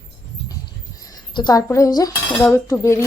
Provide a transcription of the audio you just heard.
তো তারপরে এই যে ওরাও একটু বেরিয়ে।